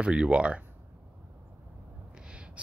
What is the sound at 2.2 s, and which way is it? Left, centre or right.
Owl, right.